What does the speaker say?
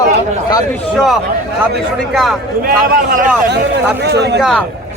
2600, 2600 টাকা, 2600 টাকা।